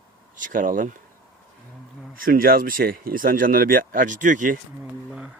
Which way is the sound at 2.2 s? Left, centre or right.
Right.